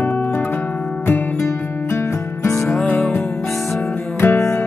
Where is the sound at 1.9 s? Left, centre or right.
Left.